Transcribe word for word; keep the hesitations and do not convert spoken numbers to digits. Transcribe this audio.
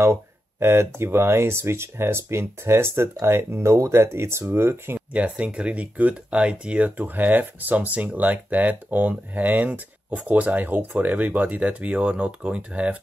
A device which has been tested. I know that it's working. Yeah, I think really good idea to have something like that on hand. Of course, I hope for everybody that we are not going to have